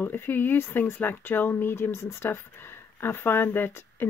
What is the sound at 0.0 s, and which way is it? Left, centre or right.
Speech, left.